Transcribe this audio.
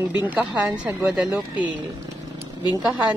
Bingkahan sa Guadalupe. Bingkahan.